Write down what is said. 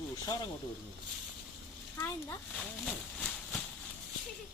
ഉഷാറങ്ങോട്ട് വരുന്നത്. ആ, എന്താ?